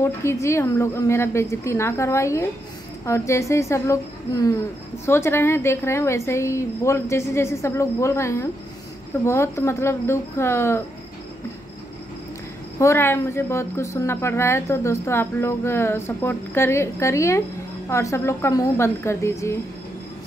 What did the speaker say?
कीजिए, हम लोग मेरा बेइज्जती ना करवाइए। और जैसे ही सब लोग सोच रहे हैं, देख रहे हैं, वैसे ही बोल, जैसे जैसे सब लोग बोल रहे हैं तो बहुत मतलब दुख हो रहा है मुझे, बहुत कुछ सुनना पड़ रहा है। तो दोस्तों आप लोग सपोर्ट करिए और सब लोग का मुंह बंद कर दीजिए।